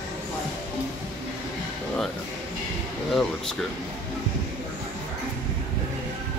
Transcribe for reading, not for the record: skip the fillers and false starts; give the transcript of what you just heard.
Oh yeah, that looks good.